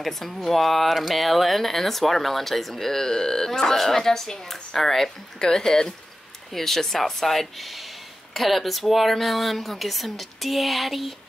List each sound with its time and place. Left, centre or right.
0.0 s speech: centre